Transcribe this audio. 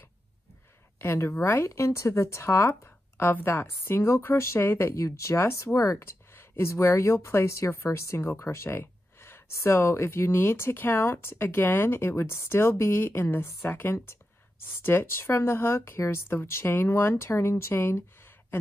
And right into the top of that single crochet that you just worked is where you'll place your first single crochet. So if you need to count again, it would still be in the second stitch from the hook. Here's the chain one turning chain, and